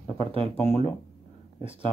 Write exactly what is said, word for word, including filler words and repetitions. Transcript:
La parte del pómulo está.